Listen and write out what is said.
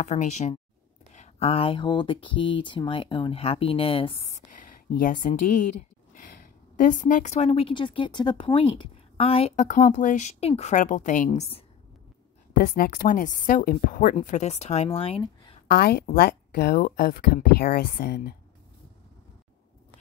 Affirmation. I hold the key to my own happiness. Yes, indeed. This next one, we can just get to the point. I accomplish incredible things. This next one is so important for this timeline. I let go of comparison.